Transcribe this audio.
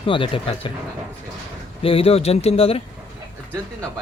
ಅದೇ ಟೈಪ್ ಹಾಕ್ತಾರೆ. ನೀವು ಇದು ಜಂತಿಂದಾದರೆ? ಜಂತಿನ.